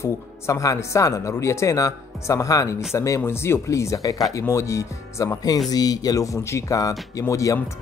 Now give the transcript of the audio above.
Samahani sana, narudia tena, samahani, nisamee mwenzio please. Akaweka emoji za mapenzi yaliyovunjika, emoji ya mtu.